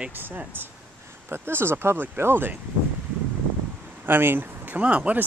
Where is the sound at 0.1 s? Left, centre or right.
Right.